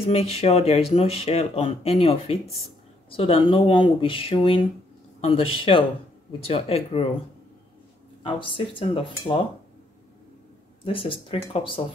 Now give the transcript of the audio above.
Make sure there is no shell on any of it so that no one will be chewing on the shell with your egg roll. I'll sift in the flour. This is 3 cups of